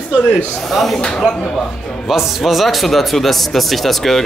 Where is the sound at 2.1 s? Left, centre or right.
Centre.